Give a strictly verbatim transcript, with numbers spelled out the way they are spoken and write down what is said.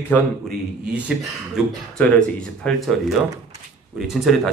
편 우리 이십육 절에서 이십팔 절이요. 우리 진철이 다시.